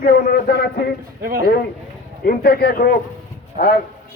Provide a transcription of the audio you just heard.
অনুরোধ জানাচ্ছি এই ইনটেক গ্রুপ আর।